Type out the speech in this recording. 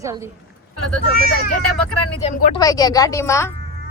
જલ્દી. ચાલો તો જો બધા ઘેટા બકરાની જેમ ગોઠવાઈ ગયા ગાડીમાં.